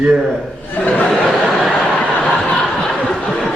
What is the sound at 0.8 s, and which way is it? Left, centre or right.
Speech, left.